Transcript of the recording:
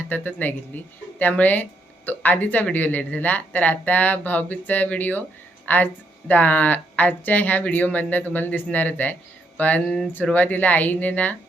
हातातच नाही घेतली, त्यामुळे तो आधीचा व्हिडिओ लेट झाला. तर आता भाऊबीजचा व्हिडिओ आजच्या ह्या व्हिडिओमधनं तुम्हाला दिसणारच आहे. पण सुरुवातीला आईने ना.